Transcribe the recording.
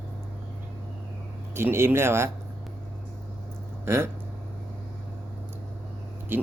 กิ๋นอิ่มแล้วอะ ฮะ กิ๋น